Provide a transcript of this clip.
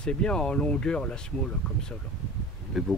C'est bien en longueur la semoule, comme ça. Là. Mais